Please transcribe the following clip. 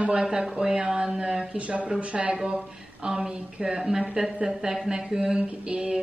Voltak olyan kis apróságok, amik megtetszettek nekünk, és